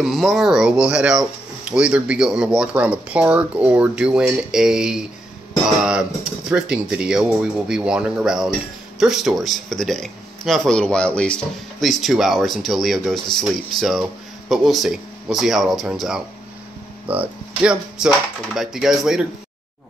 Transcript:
Tomorrow we'll head out. We'll either be going to walk around the park or doing a thrifting video where we will be wandering around thrift stores for the day. Not for a little while at least. At least 2 hours until Leo goes to sleep. But we'll see. We'll see how it all turns out. But yeah, so we'll get back to you guys later.